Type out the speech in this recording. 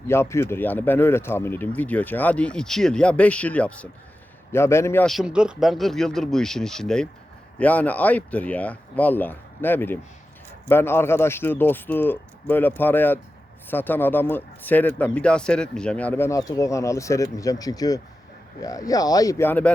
Yapıyordur. Yani ben öyle tahmin ediyorum. Video çek. Hadi 2 yıl ya 5 yıl yapsın. Ya benim yaşım 40. Ben 40 yıldır bu işin içindeyim. Yani ayıptır ya. Vallahi ne bileyim. Ben arkadaşlığı, dostluğu böyle paraya satan adamı seyretmem. Bir daha seyretmeyeceğim. Yani ben artık o kanalı seyretmeyeceğim. Çünkü ya ayıp yani ben.